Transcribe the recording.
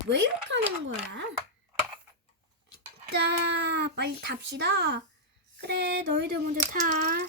왜 이렇게 하는 거야? 자, 빨리 탑시다. 그래, 너희들 먼저 타.